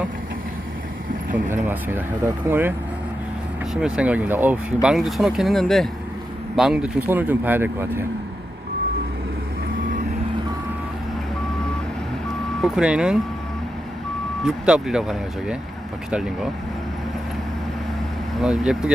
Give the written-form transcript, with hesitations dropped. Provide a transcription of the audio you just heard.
정도 되는 것 같습니다. 여기다 콩을 심을 생각입니다. 어우, 망도 쳐놓긴 했는데 망도 좀 손을 좀 봐야 될 것 같아요. 포크레인은 6W라고 하네요. 저게 바퀴 달린 거. 아마 예쁘게.